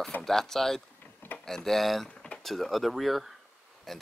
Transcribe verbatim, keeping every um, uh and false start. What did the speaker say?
From that side, and then to the other rear, and